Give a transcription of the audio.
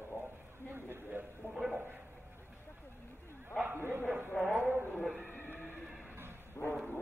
Immédiate outre-Manche. Ah, les garçons, nous voici. Bonjour.